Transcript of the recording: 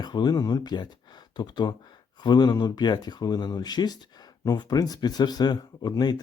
Хвилина 05. Тобто хвилина 05 і хвилина 06, ну, в принципі, це все одне й те.